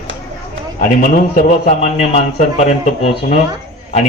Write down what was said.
आणि म्हणून सर्वसामान्य माणसांपर्यंत पोहोचणं आणि